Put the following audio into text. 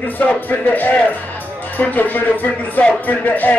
Up in the air. Put your middle fingers up in the air.